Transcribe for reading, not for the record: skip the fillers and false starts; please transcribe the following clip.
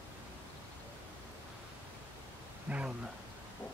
Ладно.